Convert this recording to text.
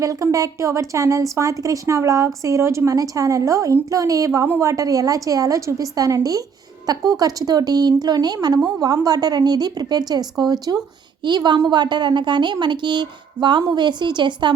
Welcome back to our channel Swathi Krishna vlogs. ఈరోజు మన ఛానల్లో ఇంట్లోనే వాము వాటర్ ఎలా చేయాలో చూపిస్తానండి. తక్కువ ఖర్చుతోటి ఇంట్లోనే మనము వామ్ వాటర్ అనేది ప్రిపేర్ చేసుకోవచ్చు. ఈ వాము వాటర్ అనగానే మనకి వాము వేసి చేస్తాము.